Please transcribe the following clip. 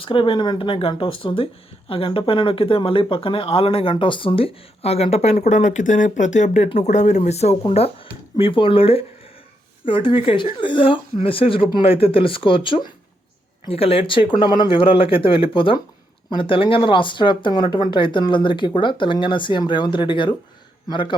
Subscribe అయిన వెంటనే గంట వస్తుంది. ఆ గంట పైన నొక్కితే మళ్ళీ పక్కనే ఆల్ అనే గంట వస్తుంది. ఆ గంట పైన కూడా నొక్కితేనే ప్రతి అప్డేట్ను కూడా మీరు మిస్ అవ్వకుండా మీ ఫోన్లోనే నోటిఫికేషన్ లేదా మెసేజ్ రూపంలో అయితే తెలుసుకోవచ్చు. ఇక లేట్ చేయకుండా మనం వివరాలకైతే వెళ్ళిపోదాం. మన తెలంగాణ రాష్ట్ర వ్యాప్తంగా ఉన్నటువంటి రైతన్నులందరికీ కూడా తెలంగాణ సీఎం రేవంత్ రెడ్డి గారు మరొక